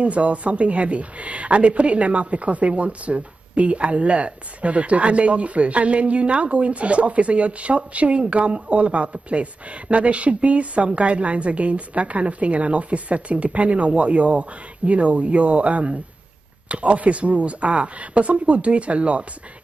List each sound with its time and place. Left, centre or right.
0.0 s speech: right